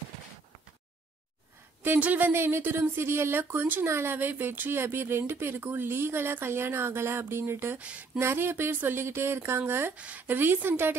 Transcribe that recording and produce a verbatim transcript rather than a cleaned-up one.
தென்றல் வந்து என்னை தொடும் சீரியல்ல கொஞ்ச நாளாவே வெற்றி அபி ரெண்டு பேருக்கும் லீகலா கல்யாணம் ஆகல அப்படின்னுட்டு நிறைய பேர் சொல்லிக்கிட்டே இருக்காங்க. ரீசெண்டா.